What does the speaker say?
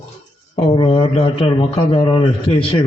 ಅವರು ಡಾಕ್ಟರ್ ಮಕಾಂದಾರ್ ಅವರ ಹಿತೈಷಿಗಳು.